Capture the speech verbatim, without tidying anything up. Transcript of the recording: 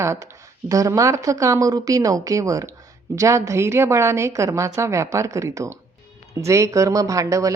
धर्मार्थकामरूपी नौकेवर ज्या धैर्यबळाने कर्माचा व्यापार करितो. जे कर्म भांडवलाने.